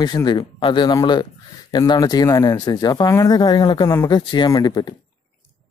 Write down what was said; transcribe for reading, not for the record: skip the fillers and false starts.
Commission തരും, അത് നമ്മൾ എന്താണ് ചെയ്യുന്നതിനനുസരിച്ച്. അപ്പോൾ അങ്ങനത്തെ കാര്യങ്ങളൊക്കെ നമുക്ക് ചെയ്യാൻ വേണ്ടി പറ്റും.